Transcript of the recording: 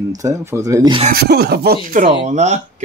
Potrei dire sulla poltrona.